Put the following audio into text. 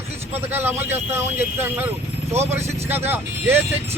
Six పథకాలు అమలు చేస్తామని చెప్తా అన్నారు. సూపర్ సిక్స్ కదా, ఏ సిక్స్?